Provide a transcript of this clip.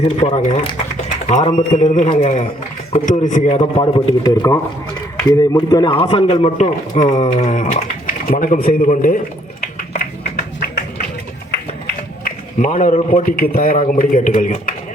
போகிறாங்க. ஆரம்பத்திலிருந்து நாங்கள் குத்துவரிசைக்காக தான் பாடுபட்டுக்கிட்டு இருக்கோம். இதை முடித்தோடனே ஆசான்கள் மட்டும் வணக்கம் செய்து கொண்டு மாணவர்கள் போட்டிக்கு தயாராகும்படி கேட்டுக்கொள்கிறோம்.